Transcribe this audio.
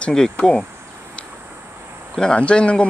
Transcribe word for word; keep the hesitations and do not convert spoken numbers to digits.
같은 게 있고, 그냥 앉아 있는 것.